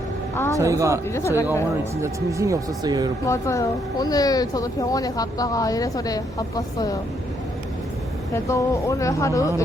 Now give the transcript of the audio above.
아, 저희가 오늘 진짜 정신이 없었어요, 여러분. 맞아요. 오늘 저도 병원에 갔다가 이래저래 바빴어요. 그래도 오늘 하루.